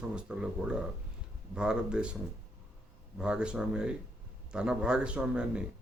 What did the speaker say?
సంస్థల్లో కూడా భారతదేశం భాగస్వామి అయి తన భాగస్వామ్యాన్ని.